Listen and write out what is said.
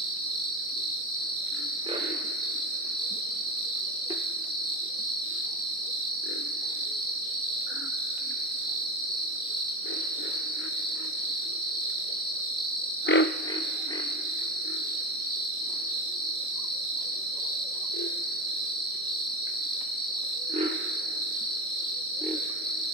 (no speech)